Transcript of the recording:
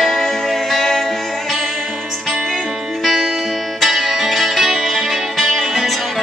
Rest in you as I.